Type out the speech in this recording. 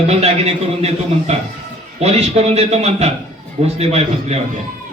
Double दागिने करून देतो म्हणतात, पॉलिश करून देतो म्हणतात. भोसलेबाई फसल्या होत्या.